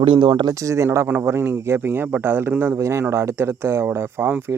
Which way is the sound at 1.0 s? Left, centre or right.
Right.